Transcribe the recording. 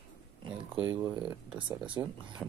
El código de restauración.